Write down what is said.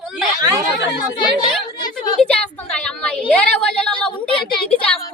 ఉంది. ఇంత విధి చేస్తుంది ఆ అమ్మాయి. వేరే వాళ్ళ ఉండి ఇంత విధి చేస్తుంది.